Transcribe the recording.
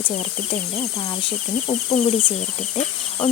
ചേർത്തിട്ടുണ്ട്. അപ്പോൾ ആവശ്യത്തിന് ഉപ്പും കൂടി ചേർത്തിട്ട്.